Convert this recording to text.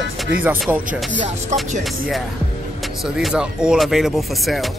These are sculptures. Yeah, sculptures. Yeah. So these are all available for sale.